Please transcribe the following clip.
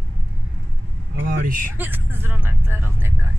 A válíš. Zrovna to je hrozně.